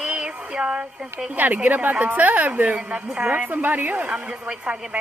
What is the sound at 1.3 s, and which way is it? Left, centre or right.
A woman's voice, right.